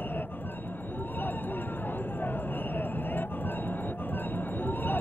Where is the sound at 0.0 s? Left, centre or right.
Left.